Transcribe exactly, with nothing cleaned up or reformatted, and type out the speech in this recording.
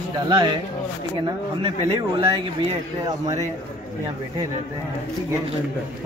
डाला है, ठीक है ना। हमने पहले भी बोला है कि भैया इतने हमारे यहाँ बैठे रहते हैं, ठीक है।